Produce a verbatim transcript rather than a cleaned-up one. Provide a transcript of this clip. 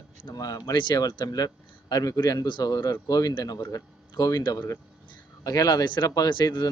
நம்ம மலேசியா வாழ் தமிழர் அருமைக்குரிய அன்பு சகோதரர் கோவிந்தன் அவர்கள், கோவிந்த் அவர்கள். ஆகையால் அதை சிறப்பாக செய்து.